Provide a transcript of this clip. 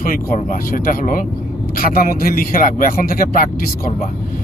সই করবা, সেটা হলো খাতার মধ্যে লিখে রাখবে, এখন থেকে প্র্যাকটিস করবা।